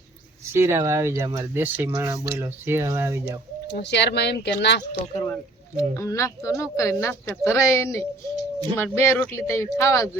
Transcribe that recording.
શીરાવા આવી જાવ, મારે દેશી માણા બોલો, શીરાવા આવી જાવ. હોશિયારમાં એમ કે નાસ્તો કરવાનો. આમ નાસ્તો ન કરે, નાસ્તો ધરાય નહીં. મારે બે રોટલી તો ખાવા જોઈએ.